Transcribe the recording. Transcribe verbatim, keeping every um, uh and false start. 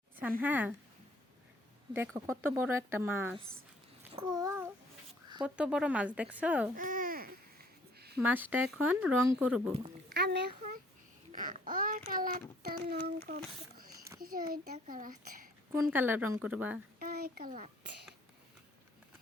সানহা, দেখো কত বড় একটা মাছ। কত বড় মাছ দেখছো? মাছটা এখন রং করব। আমি এখন ওই কালারটা রং করবো, ওইটা কালার। কোন কালার রং করবা? ওই কালার।